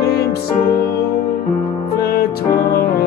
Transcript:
Dem Sohn vertrauen.